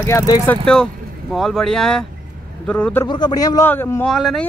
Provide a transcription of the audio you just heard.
आगे आप देख सकते हो मॉल बढ़िया है, रुद्रपुर का बढ़िया ब्लॉग मॉल है ना।